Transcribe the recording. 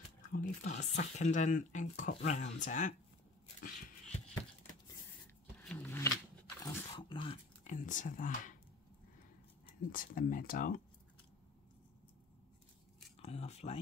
I'll leave that a second and cut round it. And then I'll pop that into the middle. Lovely.